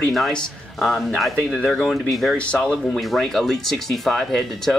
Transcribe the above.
Nice. I think that they're going to be very solid when we rank Elite 65 head to toe.